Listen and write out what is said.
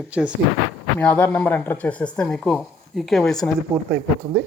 చేసి మీ Aadhaar number enter చేసేస్తే మీకు ఈకేవైసీ అనేది పూర్తి అయిపోతుంది.